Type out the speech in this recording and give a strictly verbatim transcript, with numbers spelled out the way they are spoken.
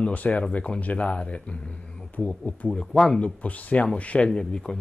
Serve congelare, oppure quando possiamo scegliere di congelare.